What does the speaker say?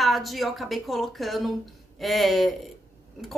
Eu acabei colocando.